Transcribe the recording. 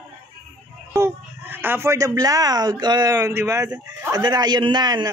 For the vlog. Oh, di ba? Adarayon nan.